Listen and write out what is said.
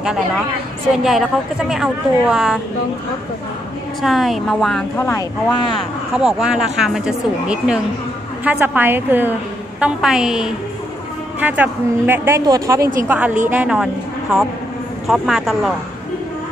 กันแหละเนาะส่วนใหญ่แล้วเขาก็จะไม่เอาตัว ใช่มาวางเท่าไหร่ เพราะว่าเขาบอกว่าราคามันจะสูงนิดนึง ถ้าจะไปก็คือต้องไป ถ้าจะ ได้ตัวท็อปจริงๆก็อลิแน่นอนท็อปท็อปมาตลอด